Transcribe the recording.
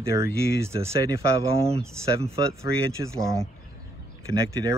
They're used a 75 on, 7 foot 3 inches long, connected.